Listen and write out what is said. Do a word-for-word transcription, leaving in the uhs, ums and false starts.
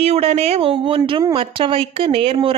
உடனே ஒவ்வொன்றும் மற்றவைக்கு நேர்முரண்.